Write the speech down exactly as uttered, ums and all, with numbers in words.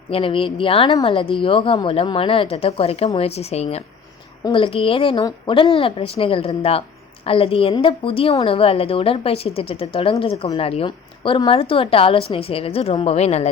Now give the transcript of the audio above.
எனவே தியானம் அல்லது யோகா மூலம் மன அழுத்தத்தை குறைக்க முயற்சி செய்யுங்க. உங்களுக்கு ஏதேனும் உடல்நல பிரச்சனைகள் இருந்தால் அல்லது எந்த புதிய உணவு அல்லது உடற்பயிற்சி திட்டத்தை தொடங்குறதுக்கு முன்னாடியும் ஒரு மருத்துவர்கிட்ட ஆலோசனை செய்கிறது ரொம்பவே நல்லது.